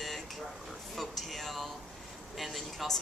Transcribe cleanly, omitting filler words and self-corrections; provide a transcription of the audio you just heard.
or folktale, and then you can also